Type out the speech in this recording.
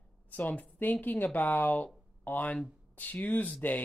So I'm thinking about on Tuesday.